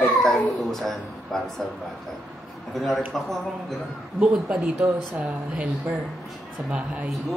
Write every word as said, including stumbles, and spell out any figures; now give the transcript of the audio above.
Pwede tayong utusan para sa bata. Kunwari, pakuha ko ng gano'n. Bukod pa dito sa helper sa bahay. Siguro.